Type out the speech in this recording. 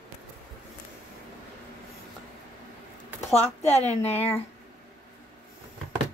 Plop that in there.